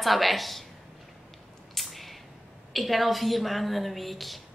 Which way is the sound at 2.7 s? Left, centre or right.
Centre.